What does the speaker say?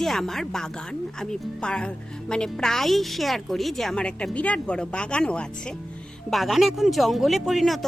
যে আমার বাগান, আমি মানে প্রায়ই শেয়ার করি যে আমার একটা বিরাট বড় বাগানও আছে। বাগান এখন জঙ্গলে পরিণত।